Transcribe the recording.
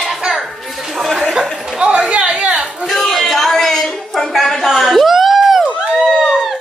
That's her. Oh, yeah. To Darren from Grandma Don. Woo!